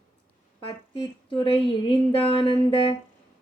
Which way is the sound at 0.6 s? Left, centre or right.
Centre.